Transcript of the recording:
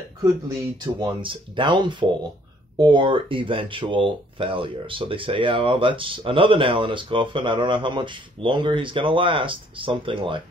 Could lead to one's downfall or eventual failure. So they say, yeah, well, that's another nail in his coffin. I don't know how much longer he's going to last. Something like